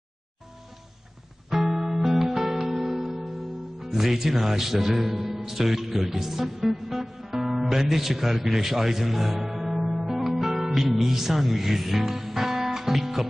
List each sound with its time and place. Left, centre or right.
1.5 s music: centre
3.8 s speech: centre
10.4 s music: centre